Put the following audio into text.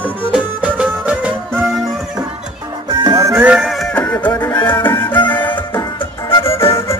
Marlene y Juanita.